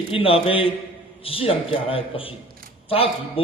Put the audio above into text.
𪜶老爸一世人行来，就是早期无。